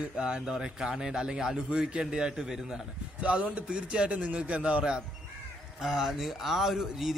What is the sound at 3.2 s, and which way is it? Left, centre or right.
A man's voice, right.